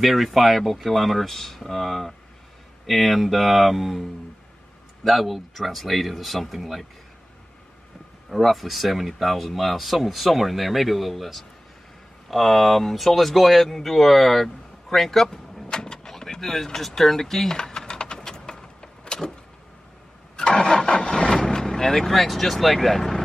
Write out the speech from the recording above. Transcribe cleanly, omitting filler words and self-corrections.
Verifiable kilometers, and that will translate into something like roughly 70,000 miles, somewhere in there, maybe a little less. So let's go ahead and do a crank up. What they do is just turn the key, and it cranks just like that.